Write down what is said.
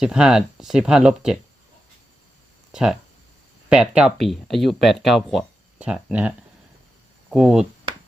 15 15 ลบ 7ใช่ 8-9 ปี อายุ 8-9 ขวบ ใช่นะฮะ กู